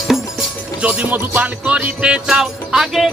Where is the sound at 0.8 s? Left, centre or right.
Centre.